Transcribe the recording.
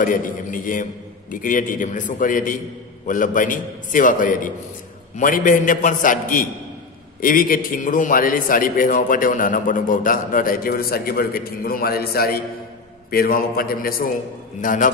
કરી હતી. એમની જે દીકરી હતી તેમણે શું કરી હતી? વલ્લભભાઈની સેવા કરી હતી. મણિબહેનને પણ સાદગી એવી કે ઠીંગણું મારેલી સાડી પહેરવામાં પણ તેઓ નાનપ અનુભવતા ન હતા. એટલી બધી સાદગી પડ્યું કે ઠીંગણું મારેલી સાડી પહેરવામાં પણ તેમને શું નાના.